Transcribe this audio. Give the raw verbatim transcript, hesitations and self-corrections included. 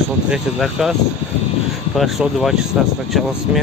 Третий заказ. Прошло два часа с начала смены.